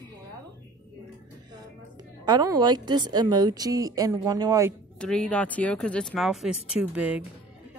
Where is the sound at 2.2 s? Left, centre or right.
Centre.